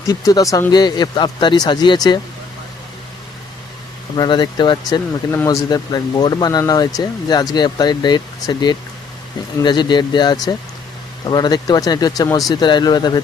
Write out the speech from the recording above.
তৃপ্ততার সঙ্গে আফতারি সাজিয়েছে। আপনারা দেখতে পাচ্ছেন এখানে মসজিদের বোর্ড বানানো হয়েছে যে আজকে ইফতারির ডেট, সে ডেট ইংরেজি ডেট দেওয়া আছে। আপনারা দেখতে পাচ্ছেন এটি হচ্ছে মসজিদের।